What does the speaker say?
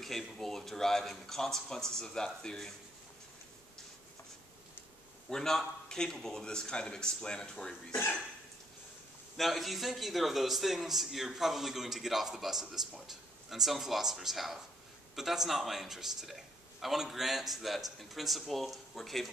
Capable of deriving the consequences of that theory. We're not capable of this kind of explanatory reasoning. Now, if you think either of those things, you're probably going to get off the bus at this point, and some philosophers have, but that's not my interest today. I want to grant that, in principle, we're capable